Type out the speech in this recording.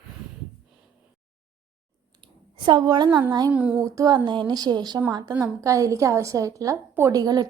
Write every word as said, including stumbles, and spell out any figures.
സവോള നന്നായി മൂത്ത് വന്നതിന് ശേഷം മാത്രം നമുക്ക് അതിലേക്ക് ആവശ്യമായിട്ടുള്ള പൊടികൾ.